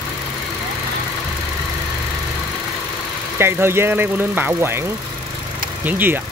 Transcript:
Chạy thời gian anh em cũng nên bảo quản những gì ạ?